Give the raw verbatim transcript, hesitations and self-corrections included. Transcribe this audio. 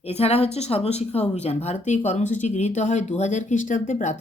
এছাড়া হচ্ছে সর্বশিক্ষা অভিযান, ভারতে এই কর্মসূচি গৃহীত হয় দু হাজার খ্রিস্টাব্দে।